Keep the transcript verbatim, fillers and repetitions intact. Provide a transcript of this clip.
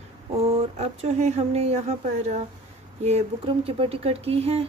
और अब जो है हमने यहाँ पर ये बुकरम की पट्टी कट की है।